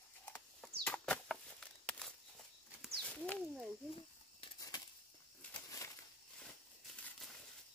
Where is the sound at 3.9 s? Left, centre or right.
Centre.